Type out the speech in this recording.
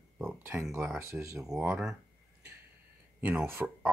About 10 glasses of water. You know, for